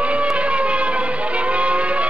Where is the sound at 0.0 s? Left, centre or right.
Right.